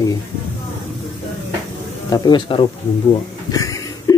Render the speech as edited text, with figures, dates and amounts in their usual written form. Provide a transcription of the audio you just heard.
Tapi wis karo bumbu.